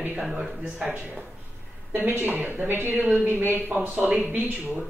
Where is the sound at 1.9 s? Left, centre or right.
Right.